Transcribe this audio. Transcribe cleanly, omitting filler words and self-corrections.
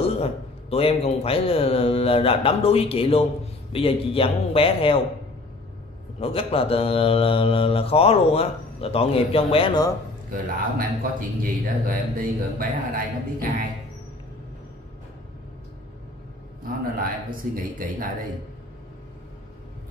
Tụi em còn phải là đắm đuối với chị luôn. Bây giờ chị dẫn bé theo nó rất là khó luôn á, là tội nghiệp cho con bé nữa. Rồi lỡ mà em có chuyện gì đó rồi em đi rồi em bé ở đây nó biết ai nó, nên là em phải suy nghĩ kỹ lại đi.